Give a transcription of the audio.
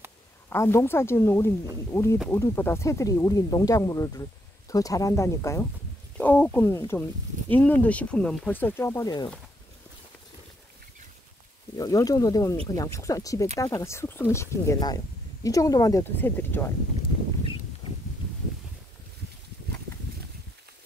아, 농사 지으면 우리보다 새들이 우리 농작물을 더 잘한다니까요. 조금 좀 익는 듯 싶으면 벌써 쪼아버려요. 요 정도 되면 그냥 숙성, 집에 따다가 숙성시킨 게 나아요. 이 정도만 돼도 새들이 좋아요.